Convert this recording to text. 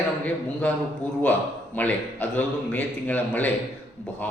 ನಮಗೆ ಮುಂಗಾರು ಪೂರ್ವ ಮಳೆ, ಅದರಲ್ಲೂ ಮೇ ತಿಂಗಳ ಮಳೆ.